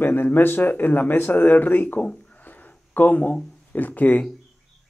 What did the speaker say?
En la mesa del rico como el que